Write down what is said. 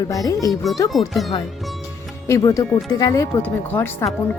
মঙ্গলবারে এই ব্রত করতে হয়। এই ব্রত করতে গেলে প্রথমে ঘট স্থাপন।